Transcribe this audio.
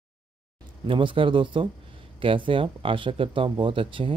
नमस्कार दोस्तों, कैसे आप? आशा करता हूँ बहुत अच्छे हैं।